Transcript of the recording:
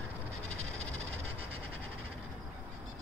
(no speech)